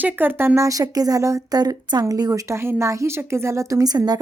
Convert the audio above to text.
अभिषेक करताना शक्य झालं तर चांगली गोष्ट आहे, नाही शक्य झालं तुम्ही संध्याकाळी.